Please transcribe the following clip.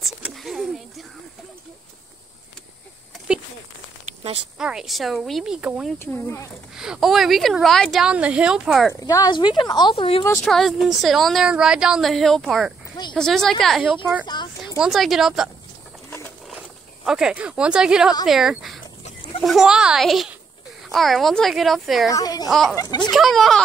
Nice. Alright, so we be going to... Oh wait, we can ride down the hill part. Guys, we can all three of us try and sit on there and ride down the hill part. Because there's like that hill part. Once I get up the... Okay, once I get up there... Why? Alright, once I get up there... Oh, come on!